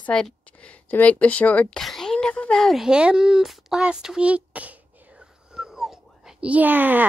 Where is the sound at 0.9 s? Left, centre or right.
Left.